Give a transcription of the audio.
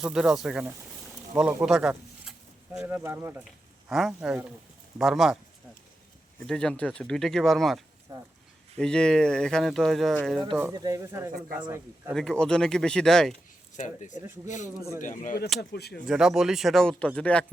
বছর ধরে আছো এখানে, বলো কোথাকার? স্যার, এটা বার্মা টাকা। হ্যাঁ, এই তো, বার্মার। এটাই জানতে চাচ্ছি, দুইটা কি বার্মার? স্যার। এই যে এখানে তো এই যে এটা তো টাইপের স্যার, এখন বার্মায় কি? এটা কি ওজনে কি বেশি দেয়? এটা শুকিয়ে ওজন করে। যেটা বলি সেটা উত্তর, যদি এক।